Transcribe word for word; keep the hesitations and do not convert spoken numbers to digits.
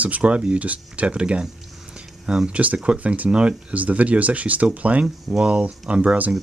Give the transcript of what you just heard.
Unsubscribe, you just tap it again. Um, just a quick thing to note is the video is actually still playing while I'm browsing the